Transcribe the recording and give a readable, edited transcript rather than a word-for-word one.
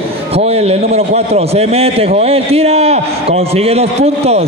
Joel, el número 4, se mete, Joel tira, consigue 2 puntos.